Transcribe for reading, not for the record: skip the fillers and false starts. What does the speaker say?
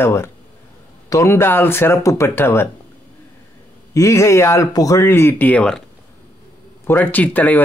தொண்டால் சிறப்பு பெற்றவர், ஈகையால் புகழ் ஈட்டியவர். புரட்சித் தலைவர்.